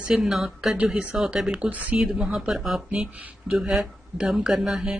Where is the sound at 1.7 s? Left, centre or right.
Right.